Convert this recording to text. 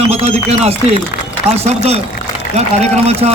मताधिक्यानं असतील हा शब्द या कार्यक्रमाच्या.